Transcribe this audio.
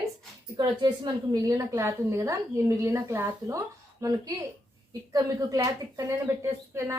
ఇక్కడ వచ్చేసి మనకు మిగిలిన క్లాత్ ఉంది కదా, ఈ మిగిలిన క్లాత్లో మనకి ఇక్కడ మీకు క్లాత్ ఇక్కడైనా పెట్టేసుకున్నా.